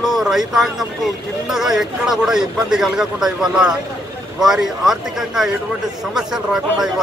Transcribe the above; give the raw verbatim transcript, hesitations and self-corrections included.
రైతాంగంకు చిన్నగా ఎక్కడ కూడా ఇబ్బంది కలగకుండా ఇవాళ వారి ఆర్థికంగా ఎటువంటి సమస్యలు రాకుండా ఇవాళ.